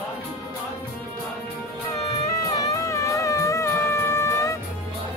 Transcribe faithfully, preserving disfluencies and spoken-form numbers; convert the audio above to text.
(no speech)